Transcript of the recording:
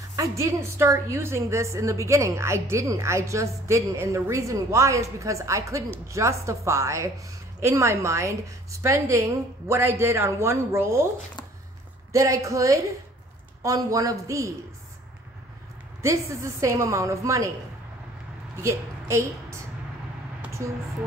I didn't start using this in the beginning. I didn't. I just didn't. And the reason why is because I couldn't justify in my mind spending what I did on one roll that I could on one of these. This is the same amount of money. You get 8, 2, 4,